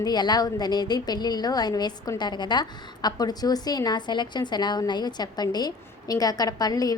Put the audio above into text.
ఎలా ఉందనేది పెళ్ళిళ్ళలో ఆయన వేసుకుంటారు కదా, అప్పుడు చూసి నా సెలెక్షన్స్ ఎలా ఉన్నాయో చెప్పండి. ఇంకా అక్కడ పళ్ళు.